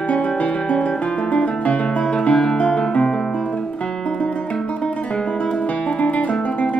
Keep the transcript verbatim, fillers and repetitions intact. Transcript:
(no speech)